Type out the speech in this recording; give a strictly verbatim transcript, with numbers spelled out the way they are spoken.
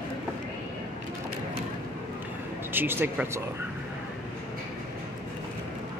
Cheesesteak pretzel.